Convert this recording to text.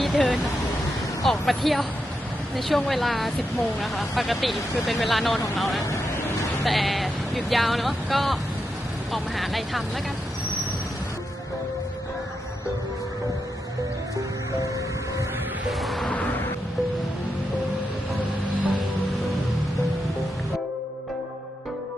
เดิน ออกมาเที่ยว ในช่วงเวลา 10 โมงนะคะ ปกติคือเป็นเวลานอนของเรานะ แต่หยุดยาวเนาะก็ ออกมาหาอะไรทำแล้วกัน